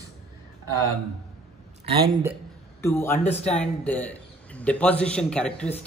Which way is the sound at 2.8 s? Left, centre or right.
Centre.